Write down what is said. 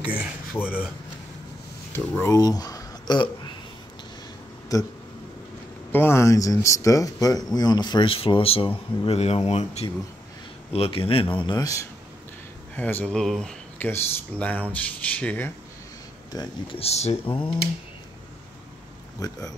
For to roll up the blinds and stuff, but we on the first floor, so we really don't want people looking in on us. Has a little guest lounge chair that you can sit on with a